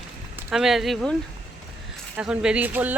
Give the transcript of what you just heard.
আমি আর রিভুন এখন বেরিয়ে পড়লাম।